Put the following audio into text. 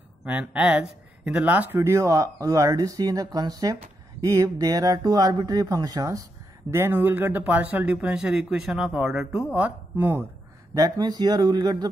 And as in the last video you already see in the concept, if there are two arbitrary functions, then we will get the partial differential equation of order 2 or more. That means here we will get the